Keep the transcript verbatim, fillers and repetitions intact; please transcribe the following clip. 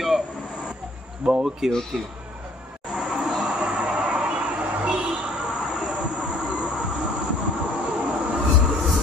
Bon, ok, ok.